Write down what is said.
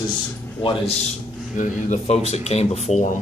Is what is the folks that came before them.